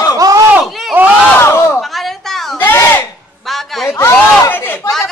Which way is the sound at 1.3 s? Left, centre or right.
Left.